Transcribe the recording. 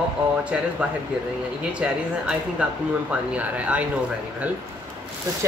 और चेरीज बाहर गिर रही हैं। ये चेरीज हैं, I think आपके मुंह में पानी आ रहा है, I know very well. तो।